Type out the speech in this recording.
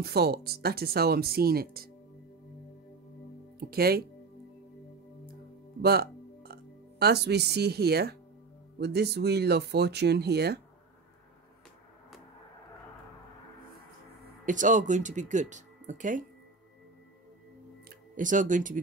Thoughts. That is how I'm seeing it. Okay? But as we see here, with this Wheel of Fortune here, it's all going to be good, okay? It's all going to be